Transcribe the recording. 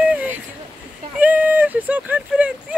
Yeah, she's so confident.